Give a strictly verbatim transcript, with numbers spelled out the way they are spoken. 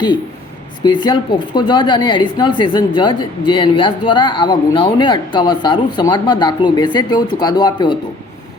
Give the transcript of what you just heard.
Special POCSO જજ અને additional session જજ જે એન વ્યાસ દ્વારા આવા ગુનાઓને અટકાવવા સારું સમાજમાં દાખલો બેસે તેવો ચુકાદો આપ્યો હતો.